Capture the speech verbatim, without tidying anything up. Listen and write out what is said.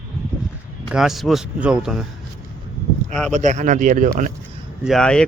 ઘાસ ફૂસ જોવો તમે, આ બધા ખાના તૈયાર જો. અને જે આ એક.